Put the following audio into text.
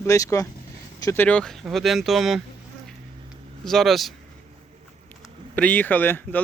Близько 4 годин тому. Зараз приїхали.